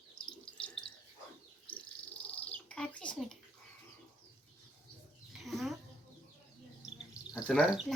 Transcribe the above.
খাচ্ছিস না কেন? খা। খাচ্ছে না?